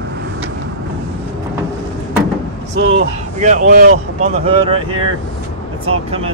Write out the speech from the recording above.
So we got oil up on the hood right here. It's all coming.